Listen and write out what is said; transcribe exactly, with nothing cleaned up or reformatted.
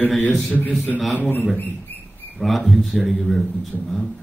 యేసుక్రీస్తు నామమును బట్టి ప్రార్థించి అడిగి వేడుకుంటున్నాం.